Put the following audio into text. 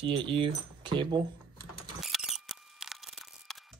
T8U cable.